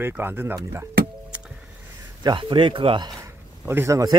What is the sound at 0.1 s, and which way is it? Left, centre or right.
Speech, right.